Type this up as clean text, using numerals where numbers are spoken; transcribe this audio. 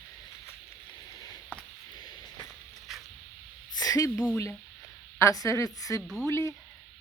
Цибуля. А серед цибулі.